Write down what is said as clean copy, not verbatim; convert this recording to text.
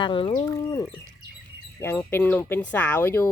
งนู้น ยังเป็นหนุ่มเป็นสาวอยู่